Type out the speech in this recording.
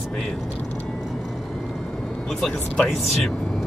Speed. Looks like a spaceship.